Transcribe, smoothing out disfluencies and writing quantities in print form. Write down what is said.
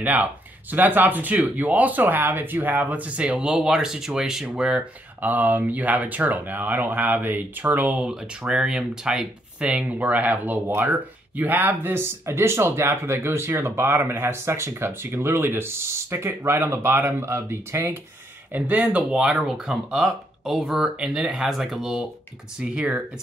It out. So that's option two. You also have, if you have, let's just say a low water situation where you have a turtle. Now, I don't have a turtle, a terrarium type thing where I have low water. You have this additional adapter that goes here on the bottom and it has suction cups. You can literally just stick it right on the bottom of the tank, and then the water will come up over, and then it has like a little, you can see here, it's